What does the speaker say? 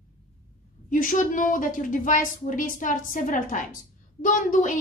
You should know that your device will restart several times. Don't do any.